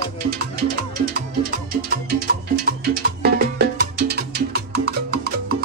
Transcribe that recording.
(no speech)